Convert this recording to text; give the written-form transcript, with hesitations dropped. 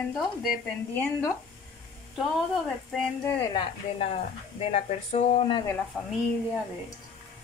Dependiendo, todo depende de la persona, de la familia, de.